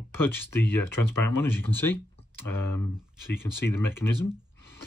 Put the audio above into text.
Purchased the transparent one, as you can see, so you can see the mechanism.